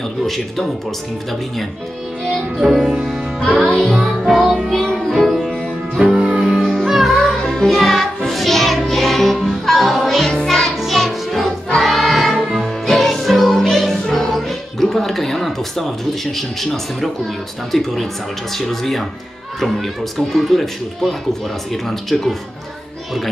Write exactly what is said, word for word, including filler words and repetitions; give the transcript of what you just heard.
Odbyło się w Domu Polskim w Dublinie. A ja powiem mu tak. Jak przyjemnie kołysać się wśród fal, gdy szumi, szumi. Grupa Arka Jana powstała w dwa tysiące trzynastym roku i od tamtej pory cały czas się rozwija. Promuje polską kulturę wśród Polaków oraz Irlandczyków.